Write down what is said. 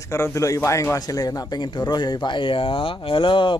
Sekarang delok iwake engko hasile, nak pengen doroh ya iwake ya. Halo.